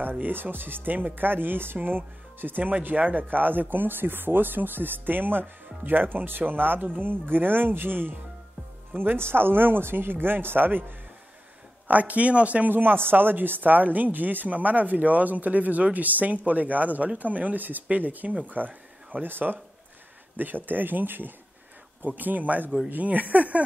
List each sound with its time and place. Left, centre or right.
0.2 s speech: right
11.9 s speech: right
12.6 s speech: right
18.5 s a sound: right
19.2 s speech: right